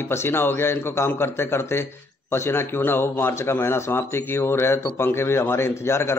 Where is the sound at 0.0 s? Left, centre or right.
Left.